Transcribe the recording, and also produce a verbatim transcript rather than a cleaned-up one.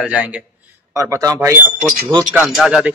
जाएंगे। और बताऊं भाई आपको धूप का अंदाजा।